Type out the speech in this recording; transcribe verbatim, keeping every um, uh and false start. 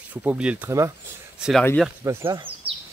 Il faut pas oublier le tréma, c'est la rivière qui passe là.